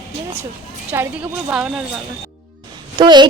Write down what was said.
দেখেছো চারিদিকে পুরো বাগান আর বাগান। তো এই।